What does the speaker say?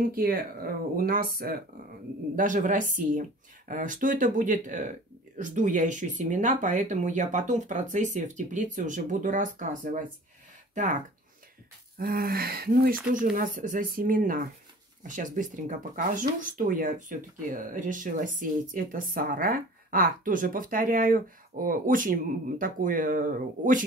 У нас даже в России. Что это будет? Жду я еще семена, поэтому я потом в процессе в теплице уже буду рассказывать. Так, ну и что же у нас за семена? Сейчас быстренько покажу, что я все-таки решила сеять. Это Сара. Тоже повторяю, очень такое, очень.